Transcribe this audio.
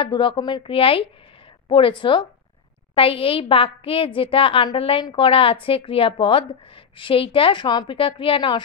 দু রকমের ক্রিয়াই পড়েছ, তাই এই বাক্যে যেটা আন্ডারলাইন করা আছে ক্রিয়াপদ, সেইটা সমাপিকা ক্রিয়া না।